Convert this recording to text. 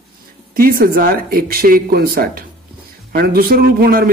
30,159. आणि दुसरं रूप होणार.